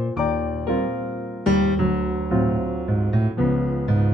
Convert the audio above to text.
(no speech)